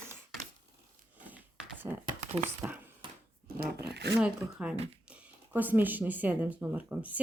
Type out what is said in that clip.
Це пуста. Добре. No i kochani, kosmiczny 7 z numerką.